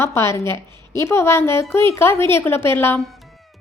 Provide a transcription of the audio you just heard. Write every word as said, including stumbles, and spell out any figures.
பாருங்கள். இப்போ வாங்க, குயிக்காக வீடியோக்குள்ளே போயிடலாம்.